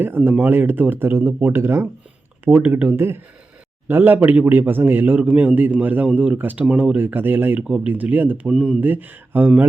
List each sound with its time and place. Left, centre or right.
0.4 s speech: right
2.4 s a man's voice: right
8.4 s speech: centre
8.8 s a man's voice: right